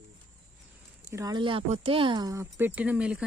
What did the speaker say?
ఈ రాళ్ళు లేకపోతే పెట్టిన మెలిక.